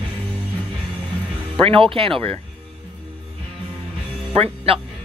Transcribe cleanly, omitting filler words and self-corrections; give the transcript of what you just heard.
Bring the whole can over here. Bring, no.